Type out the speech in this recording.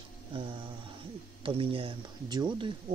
Поменяем диоды.